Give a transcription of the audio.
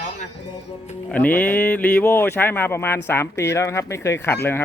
อันนี้รีโวใช้มาประมาณ 3 ปีแล้วนะครับ ไม่เคยขัดเลยนะครับ